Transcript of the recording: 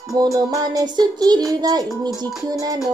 モノマネスキルが未熟なの。